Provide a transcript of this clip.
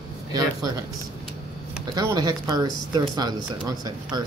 Chaotic Flare Hex. I kind of want to Hex Pyrus. There, it's not in the set. Wrong side. Pyrus.